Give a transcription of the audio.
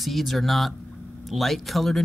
Seeds are not light colored.